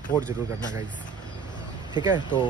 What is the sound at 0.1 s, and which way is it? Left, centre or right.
Speech, centre.